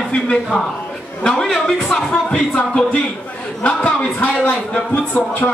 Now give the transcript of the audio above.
Filmmaker. Now when you mix Afro beats and codeine, knock out with high life, they put some track.